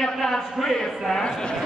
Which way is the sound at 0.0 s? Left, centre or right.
Centre.